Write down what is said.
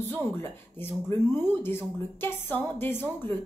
ongles. Des ongles mous, des ongles cassants, des ongles